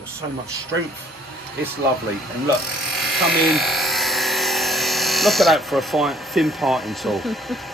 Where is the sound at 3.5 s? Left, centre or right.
Centre.